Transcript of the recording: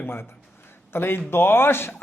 মানে তাহলে এই 10।